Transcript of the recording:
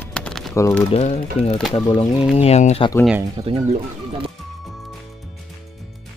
Kalau udah tinggal kita bolongin yang satunya belum kita.